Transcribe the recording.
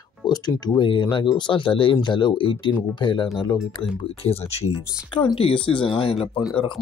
U-Austin Dube yena-ke usadlale imidlalo ewu-18 kuphela nalo-ke iqembu i-Kaizer Chiefs. Kanti-ke size ngaye lapha u-Eric.